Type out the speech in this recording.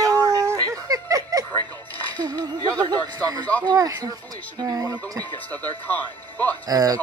Yarn and paper. Crinkles. The other Darkstalkers often consider Felicia to be one of the weakest of their kind, but with the